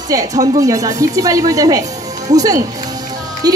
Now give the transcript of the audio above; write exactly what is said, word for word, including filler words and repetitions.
전국 여자 비치발리볼 대회 우승.